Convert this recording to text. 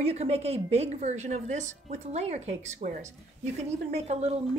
You can make a big version of this with layer cake squares. You can even make a little